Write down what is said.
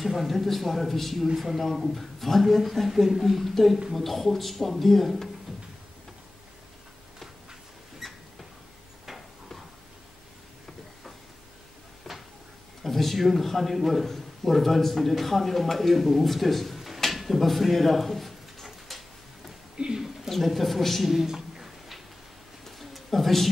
Want dit is waar 'n visioen vandaan kom. Wanneer ek en u tyd met God spandeer. 'n Visioen gaan nie oor wins nie. Dit gaan nie om my eie behoeftes te bevredig of om dit te voorsien nie. 'n Visioen.